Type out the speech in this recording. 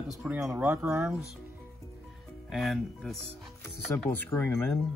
Just putting on the rocker arms, and it's as simple as screwing them in.